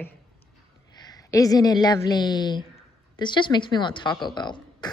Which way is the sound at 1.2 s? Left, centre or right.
Centre.